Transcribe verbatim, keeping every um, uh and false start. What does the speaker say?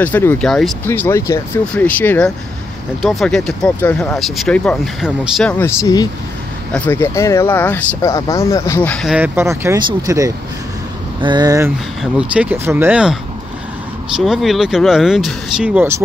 This video, guys, please like it, feel free to share it, and don't forget to pop down and hit that subscribe button, and we'll certainly see if we get any laughs out of Barnet uh, Borough Council today, um, and we'll take it from there. So have we look around, see what's what.